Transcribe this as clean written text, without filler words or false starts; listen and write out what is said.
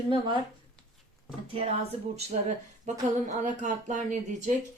Var. Terazi burçları. Bakalım ana kartlar ne diyecek?